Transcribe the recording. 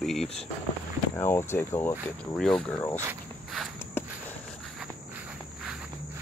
Leaves. Now we'll take a look at the real girls.